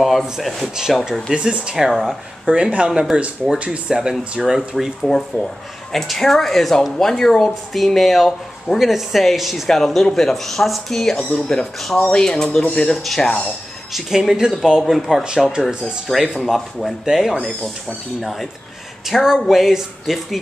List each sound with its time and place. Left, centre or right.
0.0 s speech: centre
1.3 s speech: centre
1.9 s speech: centre
2.4 s speech: right
3.9 s speech: centre
5.0 s speech: centre
13.0 s speech: centre
15.2 s speech: centre
15.6 s speech: centre
19.0 s speech: centre